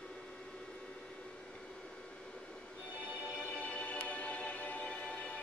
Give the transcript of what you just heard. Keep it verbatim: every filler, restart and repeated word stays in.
(no speech)